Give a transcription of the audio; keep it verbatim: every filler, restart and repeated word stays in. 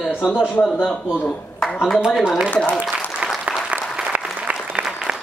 சந்தோஷமாக இருந்தால் போதும், அந்த மாதிரி நான் நினைக்கிற ஆள்.